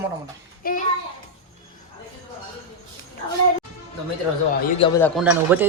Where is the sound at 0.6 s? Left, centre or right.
Left.